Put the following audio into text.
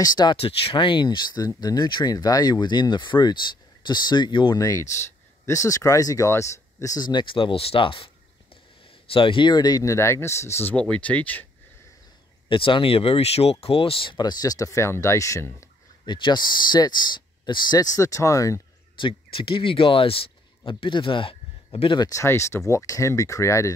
They start to change the nutrient value within the fruits to suit your needs. This is crazy, guys. This is next level stuff. So here at Eden at Agnes, this is what we teach. It's only a very short course, but it's just a foundation. It just sets the tone to give you guys a bit of a taste of what can be created.